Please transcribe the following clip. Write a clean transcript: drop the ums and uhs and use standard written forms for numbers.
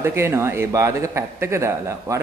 එනවා. ඒ බාධක පැත්තක දාලා ඔයාට.